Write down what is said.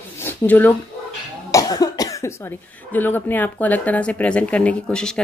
जो लोग अपने आप को अलग तरह से प्रेजेंट करने की कोशिश कर।